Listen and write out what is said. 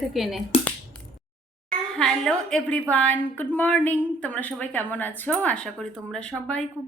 থেকে এনে। Hello everyone, good morning. তোমরা সবাই কেমন আছো? আশা করি তোমরা সবাই খুব